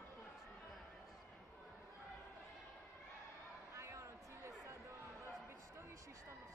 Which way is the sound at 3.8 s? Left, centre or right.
Right.